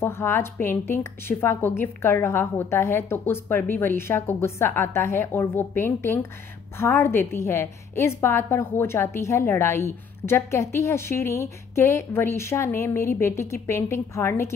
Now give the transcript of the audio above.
Wahaj painting शिफा को gift कर रहा होता है तो उस पर भी वरीशा को गुस्सा आता है और वो पेंटिंग फाड़ देती है। इस बात पर हो जाती है लड़ाई। जब कहती है शीरी कि वरीशा ने मेरी बेटी की पेंटिंग फाड़ने की।